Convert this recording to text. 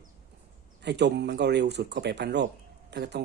ให้จมมันก็เร็วสุดก็8,000 รอบ ถ้าต้อง